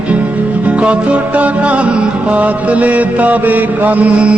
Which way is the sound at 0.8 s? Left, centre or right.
Right.